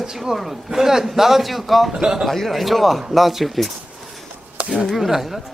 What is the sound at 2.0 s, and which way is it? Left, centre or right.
Speech, right.